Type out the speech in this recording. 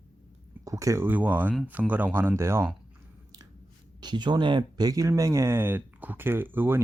국회의원 선거라고 하는데요. 기존에 101명의 국회의원이